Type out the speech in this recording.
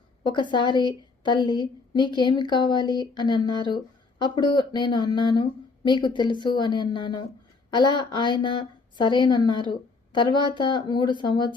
ఒకసారి తల్లి నీకేమి కావాలి అని అన్నారు. అప్పుడు నేను అన్నాను, మీకు తెలుసు అని అన్నాను. అలా ఆయన సరేనన్నారు. తర్వాత 3 సంవత్సరాలు.